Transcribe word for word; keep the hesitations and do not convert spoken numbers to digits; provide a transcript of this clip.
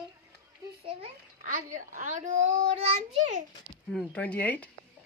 Seven আর আরো লাগছে। হুম, twenty eight.